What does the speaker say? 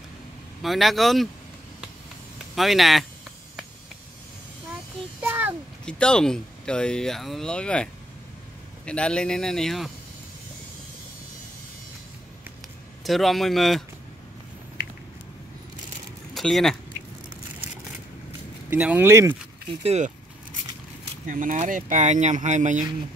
មកណាកូនមកពីណា មកទីតង ទីតងtrời lối vậy ដើរលេងនេះណានេះហ៎ធ្វើរំមួយមើលឃ្លានណាពីអ្នកមកលឹមទឿញ៉ាំណាទេប៉ាញ៉ាំហើយមកខ្ញុំ។